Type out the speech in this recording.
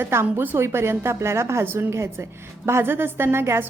तांबूस होईपर्यंत आपल्याला भाजून घ्यायचं आहे. भाजत असताना गॅस